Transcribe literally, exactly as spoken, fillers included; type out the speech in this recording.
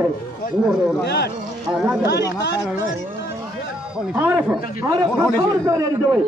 عارف عارف سو روپيا ڏي ڏنو۔